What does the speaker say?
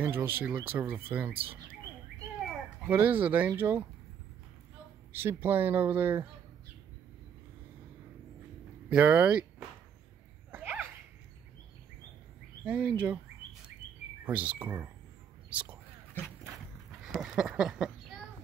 Angel, she looks over the fence. What is it, Angel? She playing over there. You all right? Yeah. Angel. Where's the squirrel? Squirrel.